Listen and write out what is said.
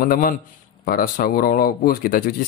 Teman-teman, Parasaurolophus kita cuci.